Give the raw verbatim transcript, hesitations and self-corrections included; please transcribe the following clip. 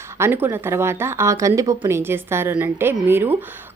అనుకున్న తర్వాత ఆ కందిపప్పును ఏం చేస్తారు అని అంటే మీరు.